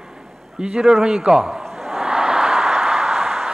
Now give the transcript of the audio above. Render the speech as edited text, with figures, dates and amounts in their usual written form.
이지를 하니까.